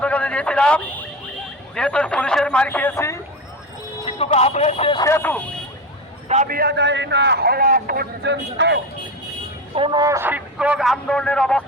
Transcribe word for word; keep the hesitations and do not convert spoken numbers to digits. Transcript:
কাছে দিয়েছিলাম, যেহেতু পুলিশের মার খেয়েছি, শিক্ষক আহত হয়েছে, সেহেতু দাবি আদায় না হওয়া পর্যন্ত কোন শিক্ষক আন্দোলনের অবস্থা।